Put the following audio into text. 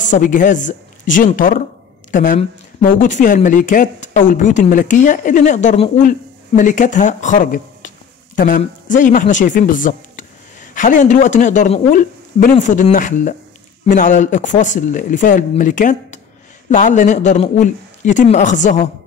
بجهاز جنتر، تمام، موجود فيها الملكات أو البيوت الملكية اللي نقدر نقول ملكاتها خرجت، تمام، زي ما إحنا شايفين بالظبط. حاليا دلوقتي نقدر نقول بننفض النحل من على الاقفاص اللي فيها الملكات، لعل نقدر نقول يتم اخذها.